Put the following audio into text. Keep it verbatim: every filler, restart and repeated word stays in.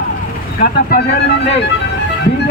గత పదేళ్ళ నుండి.